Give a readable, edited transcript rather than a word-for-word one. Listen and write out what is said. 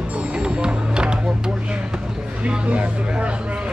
He loses the first round.